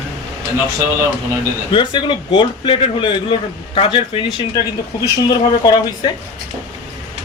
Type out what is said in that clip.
নকশাওয়ালা উঠোন এটা। ভিউয়ার্স, এগুলো গোল্ড প্লেটের হলে এগুলোর কাজের ফিনিশিংটা কিন্তু খুবই সুন্দরভাবে করা হয়েছে।